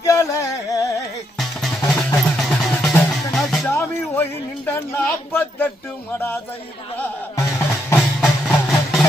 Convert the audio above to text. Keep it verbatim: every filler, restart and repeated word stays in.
சாமி போய் நின்ற நாப்பத்தெட்டு மடா செய்தார்.